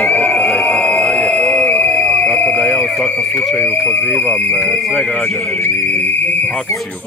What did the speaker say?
Otpada i tako dalje. Tako da ja u svakom slučaju pozivam sve građane i akciju.